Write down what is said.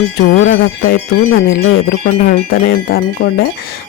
ಜೋರಾಗಿ ಆಗ್ತಾಯಿತ್ತು. ನಾನೆಲ್ಲ ಎದ್ರುಕೊಂಡು ಅಳ್ತಾನೆ ಅಂತ ಅಂದ್ಕೊಂಡೆ.